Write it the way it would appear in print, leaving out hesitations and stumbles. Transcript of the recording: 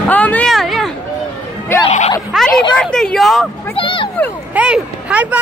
Yeah. Happy birthday, y'all! Hey, high five.